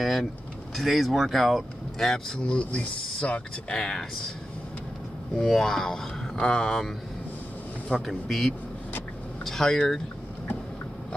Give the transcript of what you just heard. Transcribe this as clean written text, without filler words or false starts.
And today's workout absolutely sucked ass. Wow. Fucking beat. Tired.